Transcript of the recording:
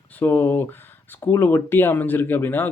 So ஸ்கூலை ஒட்டி அமைஞ்சிருக்கு அப்படின்னா.